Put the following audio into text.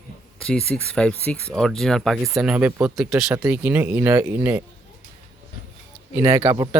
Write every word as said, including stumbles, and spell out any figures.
Three six five six, original Pakistani হবে। প্রত্যেকটার সাথেই কিনে ইনার ইনে ইনার কাপড়টা।